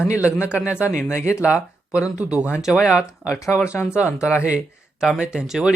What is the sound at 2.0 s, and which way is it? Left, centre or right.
Speech, centre.